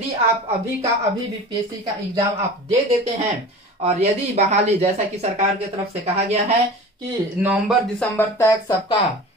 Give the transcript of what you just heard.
आप अभी का अभी बीपीएससी का एग्जाम आप दे देते हैं और यदि बहाली, जैसा कि सरकार की तरफ से कहा गया है कि नवंबर दिसंबर तक सबका